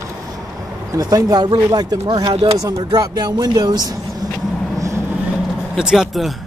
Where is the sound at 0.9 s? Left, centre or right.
Right.